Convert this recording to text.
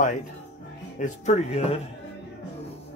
It's pretty good.